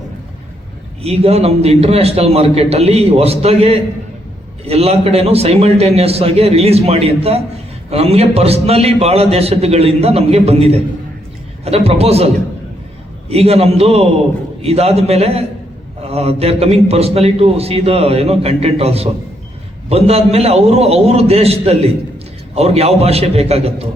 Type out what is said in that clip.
ಈಗ ನಮ್ದು ಇಂಟರ್ನ್ಯಾಷನಲ್ ಮಾರ್ಕೆಟಲ್ಲಿ ಹೊಸದಾಗೆ ಎಲ್ಲ ಕಡೆನೂ ಸೈಮಲ್ಟೇನಿಯಸ್ ಆಗಿ ರಿಲೀಸ್ ಮಾಡಿ ಅಂತ ನಮಗೆ ಪರ್ಸ್ನಲಿ ಭಾಳ ದೇಶಗಳಿಂದ ನಮಗೆ ಬಂದಿದೆ, ಅದೇ ಪ್ರಪೋಸಲ್. ಈಗ ನಮ್ಮದು ಇದಾದ ಮೇಲೆ they are coming personally to see the ಏನೋ ಕಂಟೆಂಟ್ ಆಲ್ಸೋ. ಬಂದಾದ್ಮೇಲೆ ಅವರು ಅವರು ದೇಶದಲ್ಲಿ ಅವ್ರಿಗೆ ಯಾವ ಭಾಷೆ ಬೇಕಾಗತ್ತೋ.